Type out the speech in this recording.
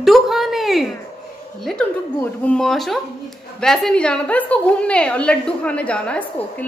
लड्डू खाने। ले तुम तो बहुत बदमाश हो। वैसे नहीं जाना था इसको घूमने, और लड्डू खाने जाना है इसको कि।